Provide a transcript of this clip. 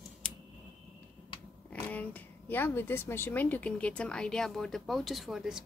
And yeah, with this measurement you can get some idea about the pouches for this.